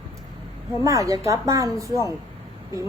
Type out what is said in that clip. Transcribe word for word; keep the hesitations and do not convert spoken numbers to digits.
ส่วนมากจะกลับบ้านช่วงปี